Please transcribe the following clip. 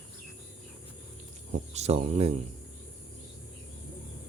621